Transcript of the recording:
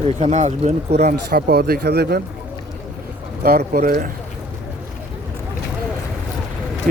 এখানে আসবেন, কোরআন ছাপাও দেখা দেবেন, তারপরে।